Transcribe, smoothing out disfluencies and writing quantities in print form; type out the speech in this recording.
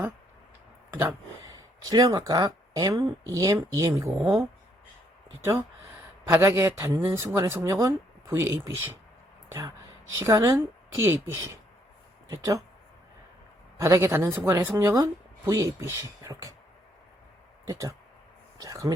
그 다음 질량 각각 M, EM, EM이고, 됐죠? 바닥에 닿는 순간의 속력은 VABC. 자, 시간은 TABC. 됐죠? 바닥에 닿는 순간의 속력은 VABC. 이렇게. 됐죠? 자, 갑니다.